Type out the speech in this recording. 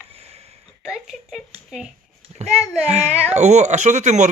О, а що ти, Тимур?